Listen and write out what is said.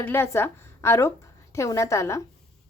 ठरल्याचा आरोप ठेवण्यात आला.